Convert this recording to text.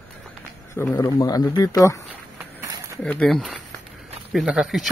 So, meron mga ano dito. Ito yung pinaka-kitchen.